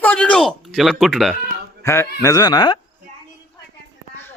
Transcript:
చిలక్కొట్టుడా? హే, నిజమేనా?